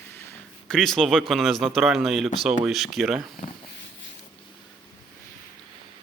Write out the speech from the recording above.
Крісло виконане з натуральної люксової шкіри.